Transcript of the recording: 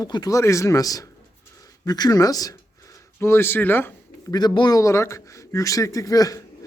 Bu kutular ezilmez, bükülmez. Dolayısıyla bir de boy olarak yükseklik ve